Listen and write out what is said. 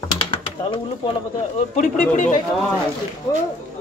தலை உள்ள போல பார்த்தா புடி புடி புடி.